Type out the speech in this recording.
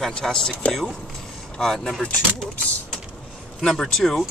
Fantastic view. Number two, oops. Number two,